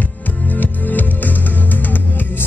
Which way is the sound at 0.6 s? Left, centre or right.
Left.